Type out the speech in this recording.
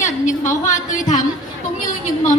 Nhận những bó hoa tươi thắm cũng như những món.